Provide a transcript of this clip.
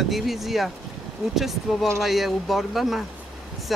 Divizija učestvovala je u borbama sa